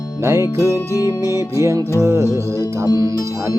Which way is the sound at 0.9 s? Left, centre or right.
Left.